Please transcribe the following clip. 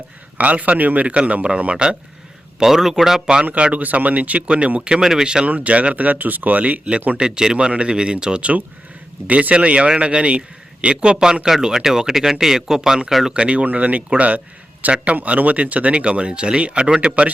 Alpha numerical number అనమాట. పౌరులు కూడా పాన్ కార్డుకు సంబంధించి కొన్ని ముఖ్యమైన విషయాలను జాగ్రత్తగా చూసుకోవాలి, లేకుంటే జరిమానా అనేది విధించవచ్చు. దేశంలో ఎవరైనా కానీ ఎక్కువ పాన్ కార్డులు, అంటే ఒకటి కంటే ఎక్కువ పాన్ కార్డులు కలిగి ఉండడానికి కూడా చట్టం అనుమతించదని గమనించాలి. అటువంటి పరిస్థితి.